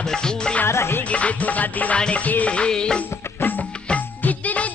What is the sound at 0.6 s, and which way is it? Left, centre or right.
Music, left.